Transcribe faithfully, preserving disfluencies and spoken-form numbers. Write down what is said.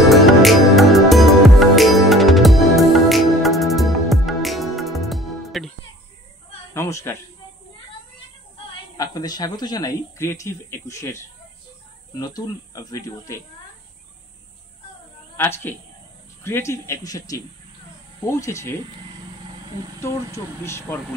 নমস্কার, আপনাদের স্বাগত জানাই ক্রিয়েটিভ একুশের নতুন ভিডিওতে। আজকে ক্রিয়েটিভ একুশের টিম পৌঁছেছে উত্তর চব্বিশ পরগনা।